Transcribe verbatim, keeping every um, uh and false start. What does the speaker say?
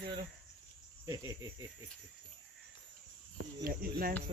Yeah, eat nice.